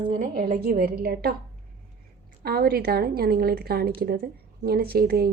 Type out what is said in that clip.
അങ്ങനെ ഇളകി വരില്ല കേട്ടോ. ആ ഒരു ഇതാണ് ഞാൻ നിങ്ങളിത് കാണിക്കുന്നത്. ഇങ്ങനെ ചെയ്ത് കഴിഞ്ഞാൽ.